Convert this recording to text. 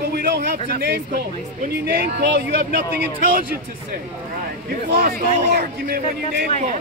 But we don't have to name call. When you name call, you have nothing intelligent to say. You've lost all argument when you name call.